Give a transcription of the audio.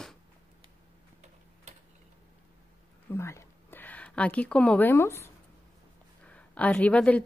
Vale. Aquí, como vemos, arriba del